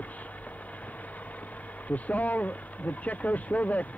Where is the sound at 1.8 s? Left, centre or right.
Left.